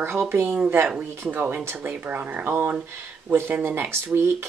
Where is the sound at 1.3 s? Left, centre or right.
Right.